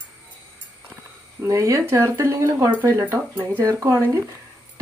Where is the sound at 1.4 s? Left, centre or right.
Right.